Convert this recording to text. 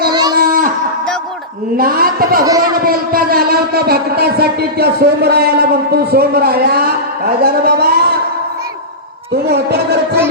नाथ भगवान बोलता झाला होता भक्तासाठी. त्या सोमरायाला म्हणतो, सोमराया, काय झालं बाबा? तू मोठ्या घरचं.